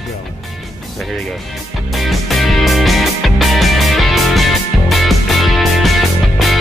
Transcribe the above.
So here you go.